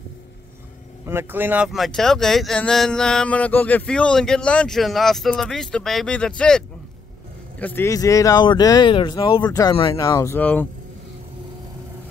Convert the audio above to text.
I'm gonna clean off my tailgate and then I'm gonna go get fuel and get lunch and hasta la vista, baby. That's it. Just an easy 8-hour day. There's no overtime right now, so.